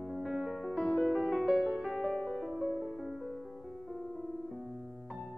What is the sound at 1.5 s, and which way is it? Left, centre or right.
Music, centre.